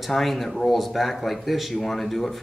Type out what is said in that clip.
Tine that rolls back like this, you want to do it.